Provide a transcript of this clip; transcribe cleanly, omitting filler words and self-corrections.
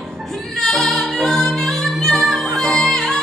No, no, no, no.